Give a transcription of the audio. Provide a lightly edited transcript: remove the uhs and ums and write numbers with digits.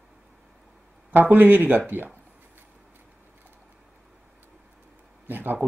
කකුලේ හිරි ගතිය. දැන් කකුල්